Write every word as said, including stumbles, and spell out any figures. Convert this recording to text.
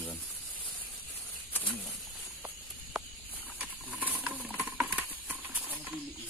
Kan. Ini. Cilik.